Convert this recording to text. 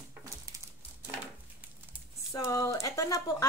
So, eto na po.